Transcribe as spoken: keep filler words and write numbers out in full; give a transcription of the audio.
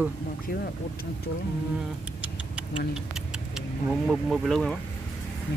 មកខៀវអត់ខាងជុលមកនេះ មើលមើលពីលើមើល។